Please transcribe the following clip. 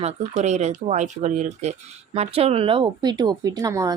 நமக்கு குறையிறதுக்கு வாய்ப்புகள் இருக்குது. மற்றவர்களை ஒப்பிட்டு ஒப்பிட்டு நம்ம.